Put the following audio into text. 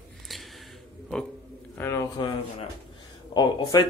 Oh, alors voilà. En fait,